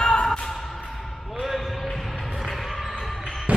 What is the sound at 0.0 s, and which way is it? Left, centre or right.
Music, centre.